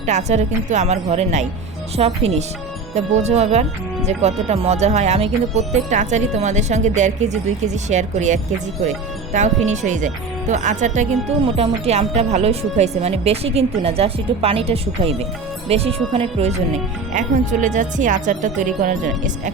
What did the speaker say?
একটা আচারও কিন্তু আমার ঘরে নাই, সব ফিনিশ। তা বোঝো এবার যে কতটা মজা হয়। আমি কিন্তু প্রত্যেকটা আচারই তোমাদের সঙ্গে 1.5 KG 2 KG share করি, 1 কেজি করে, তাও ফিনিশ হয়ে যায়। তো আচারটা কিন্তু মোটামুটি আমটা ভালোই শুকাইছে, মানে বেশি কিন্তু না, জাস্ট একটু পানিটা শুকাইবে, বেশি শুকানোর প্রয়োজন নেই। এখন চলে যাচ্ছি আচারটা তৈরি করার জন্য।